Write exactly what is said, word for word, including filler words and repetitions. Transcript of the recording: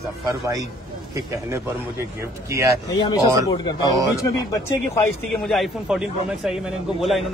जफर भाई के कहने पर मुझे गिफ्ट किया है। ये हमेशा सपोर्ट करता हूँ। बीच में भी बच्चे की ख्वाहिश थी कि मुझे iPhone fourteen pro max चाहिए, मैंने इनको बोला, इन्होंने।